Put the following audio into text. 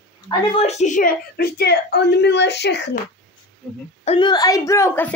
A nebo ještě, že prostě on miluje všechno. On miluje i brouk asi.